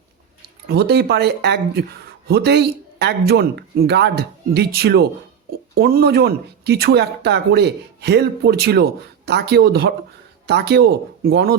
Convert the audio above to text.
হতেই পারে হতেই একজন গার্ড দিচ্ছিল, অন্যজন কিছু একটা করে হেল্প করছিল, তাকেও গণ।